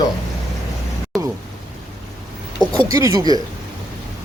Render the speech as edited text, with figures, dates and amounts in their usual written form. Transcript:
여러분, 코끼리 조개.